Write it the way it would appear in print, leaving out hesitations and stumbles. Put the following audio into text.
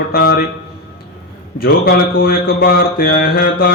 टारे। जो कल को इक बार धिऐहै, ता